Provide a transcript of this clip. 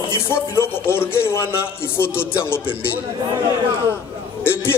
Il faut biloko orgueil wana, il faut totia yango pembeni. Et puis.